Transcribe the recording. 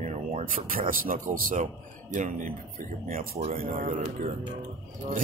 A warrant for brass knuckles, so you don't need to pick me up for it. I know I got it up here.